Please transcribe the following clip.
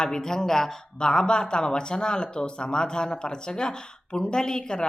ఆ విధంగా బాబా తమ వచనాలతో సమాధానపరచగా పుండలీకరావు.